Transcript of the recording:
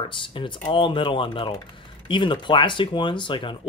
And it's all metal on metal. Even the plastic ones, like on